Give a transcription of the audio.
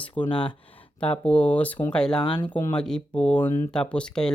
Ku na. Tapos, kung kailangan kong mag-ipun, tapos kailangan